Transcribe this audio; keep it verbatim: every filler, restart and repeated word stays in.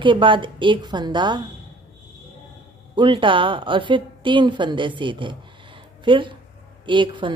के बाद एक फंदा उल्टा और फिर तीन फंदे सीधे, फिर एक फंदा।